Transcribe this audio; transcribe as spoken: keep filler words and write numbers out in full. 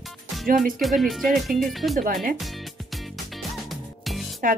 जो हम इसके ऊपर मिक्सचर रखेंगे उसको दबाना है।